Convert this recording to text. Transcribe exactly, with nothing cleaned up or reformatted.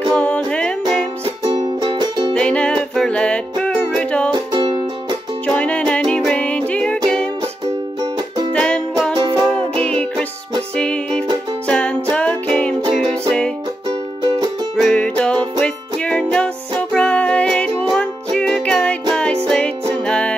Call him names. They never let poor Rudolph join in any reindeer games. Then one foggy Christmas Eve, Santa came to say, Rudolph, with your nose so bright, won't you guide my sleigh tonight?